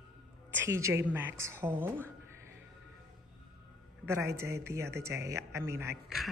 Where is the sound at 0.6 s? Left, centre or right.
Centre.